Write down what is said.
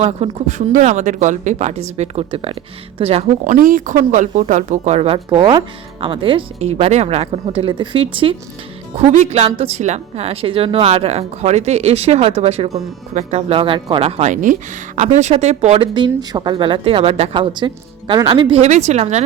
এখন খুব সুন্দর আমাদের গল্পে পার্টিসিপেট করতে পারে। তো যা হোক, অনেকক্ষণ গল্প টল্প করবার পর আমাদের এইবারে আমরা এখন হোটেলেতে ফিরছি। খুবই ক্লান্ত ছিলাম, হ্যাঁ, সেই জন্য আর ঘরেতে এসে হয়তো বা সেরকম খুব একটা ব্লগ আর করা হয়নি। আপনাদের সাথে পরের দিন সকালবেলাতে আবার দেখা হচ্ছে, কারণ আমি ভেবেছিলাম জানেন।